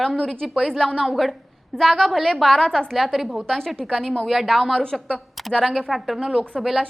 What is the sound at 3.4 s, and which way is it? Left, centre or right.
Speech, centre.